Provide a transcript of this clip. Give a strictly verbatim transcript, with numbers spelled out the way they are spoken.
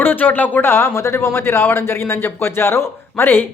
మూడు చోట్ల కూడా మొదటి బహుమతి రావడం జరిగిందని చెప్పుకొచ్చారు. మరి.